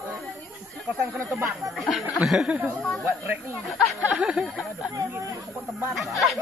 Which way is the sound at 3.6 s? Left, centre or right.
Centre.